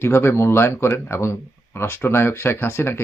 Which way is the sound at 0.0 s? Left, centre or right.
Left.